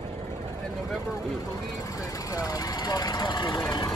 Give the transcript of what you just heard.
In November, we believe that Donald Trump will win.